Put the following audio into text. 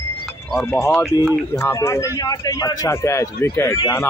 और बहुत ही यहाँ पे अच्छा कैच, विकेट जाना।